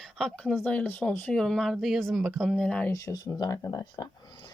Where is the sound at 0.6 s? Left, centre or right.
Left.